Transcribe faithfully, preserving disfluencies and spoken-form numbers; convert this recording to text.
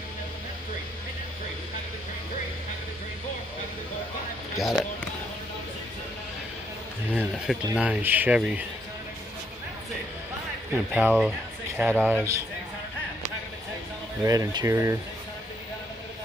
Got it. And a fifty-nine Chevy Impala, cat eyes, red interior.